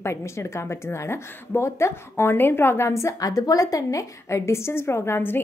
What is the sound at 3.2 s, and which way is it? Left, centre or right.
A woman's voice, left.